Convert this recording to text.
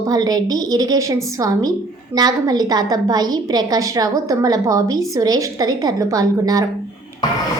Gopal Reddy, irrigation స్వామి, నాగమల్లి తాతబ్బాయి, ప్రకాష్ రావు, తుమ్మల బాబీ, సురేష్ తదితరులు పాల్గొన్నారు.